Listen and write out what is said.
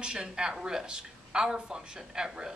At risk, our function at risk.